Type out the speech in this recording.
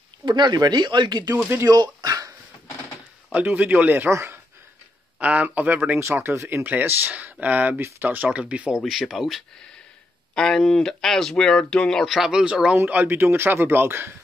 We're nearly ready. I'll do a video. I'll do a video later of everything sort of in place, sort of before we ship out. And as we're doing our travels around, I'll be doing a travel blog.